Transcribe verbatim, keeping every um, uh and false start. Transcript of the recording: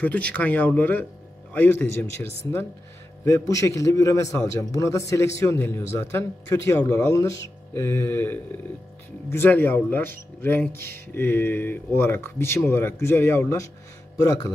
Kötü çıkan yavruları ayırt edeceğim içerisinden ve bu şekilde bir üreme sağlayacağım. Buna da seleksiyon deniliyor zaten. Kötü yavrular alınır. E, güzel yavrular, renk e, olarak, biçim olarak güzel yavrular bırakılır.